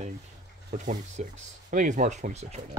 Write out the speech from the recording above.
Think, or 26. I think it's March 26th right now.